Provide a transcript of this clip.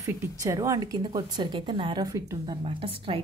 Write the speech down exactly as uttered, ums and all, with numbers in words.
Fit ఇచ్చారు. And కిందకు వచ్చేసరికి అయితే నారో ఫిట్ ఉందన్నమాట, స్ట్రైట్.